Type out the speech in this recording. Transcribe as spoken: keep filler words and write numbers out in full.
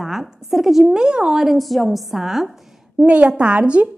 Cerca de meia hora antes de almoçar, meia tarde.